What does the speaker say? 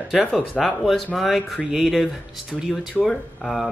So yeah, folks, that was my creative studio tour.